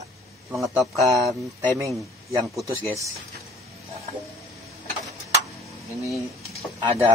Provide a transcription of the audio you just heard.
mengetopkan timing yang putus guys. Nah, ini ada